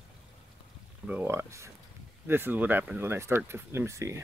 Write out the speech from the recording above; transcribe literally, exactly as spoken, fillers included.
But watch. This is what happens when I start to, let me see.